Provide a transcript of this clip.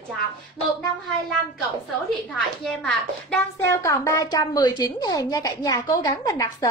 Chọn 1525 cộng số điện thoại cho em ạ. Đang sale còn 319.000 nha cả nhà, cố gắng mình đặt sớm.